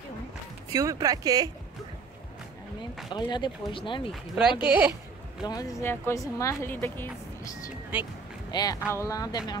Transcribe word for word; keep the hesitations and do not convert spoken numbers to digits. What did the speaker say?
Filme pra quê? Olha depois, né, Mickey? Pra quê? Londres é a coisa mais linda que existe. É, a Holanda é minha.